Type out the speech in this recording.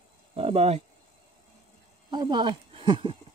Bye-bye. Bye-bye.